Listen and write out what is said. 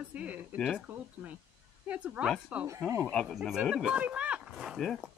Here, it just called to me. Yeah, it's a rice bowl. Oh, I've never heard of it. It's in the bloody map. Yeah.